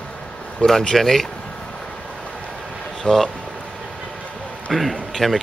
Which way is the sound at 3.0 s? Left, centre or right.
Centre.